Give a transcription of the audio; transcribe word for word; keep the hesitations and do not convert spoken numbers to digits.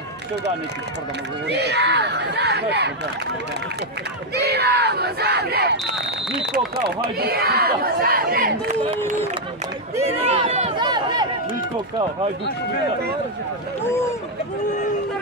Sve da neki sprdamo govorimo. Dinamo Zagreb! Niko kao Hajduk Splita. Dinamo Zagreb! Niko kao Hajduk Splita.